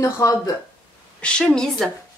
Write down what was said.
Une robe chemise.